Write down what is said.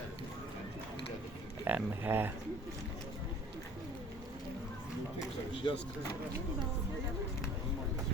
МГ. Я сказав.